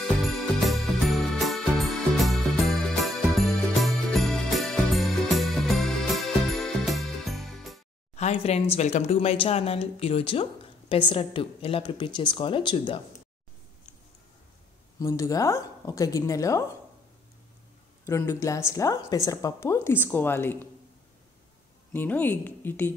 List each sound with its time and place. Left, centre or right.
0.2 s music: centre
8.2 s speech: left
15.0 s speech: centre
18.0 s speech: centre
21.9 s speech: centre